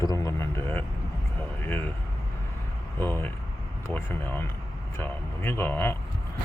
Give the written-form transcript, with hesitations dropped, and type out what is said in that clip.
그런 건데, 자, 얘 보시면, 자, 무늬가.